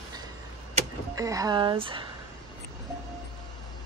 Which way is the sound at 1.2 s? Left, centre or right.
Centre.